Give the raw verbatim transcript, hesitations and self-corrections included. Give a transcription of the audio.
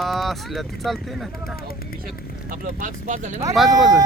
असल्या तर चालते ना. आपलं पाच पाच झाले ना? पाच बाजू.